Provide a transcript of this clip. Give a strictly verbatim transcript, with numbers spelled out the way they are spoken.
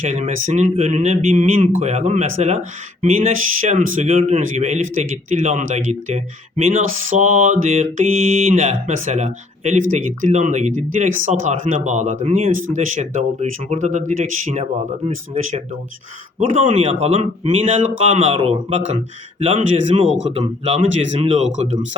Kelimesinin önüne bir min koyalım. Mesela mineşşemsu, gördüğünüz gibi elif de gitti, lam da gitti. Mines sadikine mesela elif de gitti, lam da gitti. Direkt sat harfine bağladım. Niye? Üstünde şedde olduğu için. Burada da direkt şine bağladım. Üstünde şedde olduğu için. Burada onu yapalım. Minel kamaru. Bakın lam cezimi okudum. Lamı cezimli okudum.